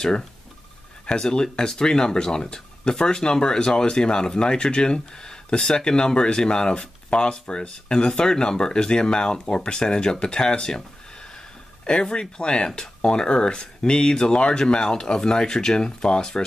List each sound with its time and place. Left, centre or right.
1.0 s speech: left
11.8 s speech: left